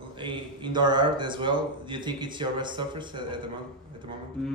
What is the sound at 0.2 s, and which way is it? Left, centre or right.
Speech, centre.